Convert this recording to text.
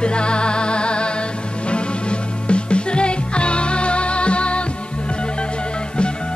Draad. Trek aan je trek.